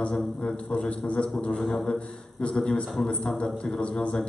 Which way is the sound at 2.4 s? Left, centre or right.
Left.